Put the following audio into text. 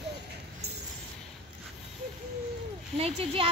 नहीं चीजी।